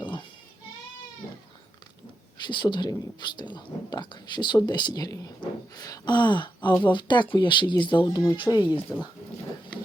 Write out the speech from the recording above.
600 гривень пустила. Так, 610 гривень. А в аптеку я ще їздила. Думаю, що я їздила?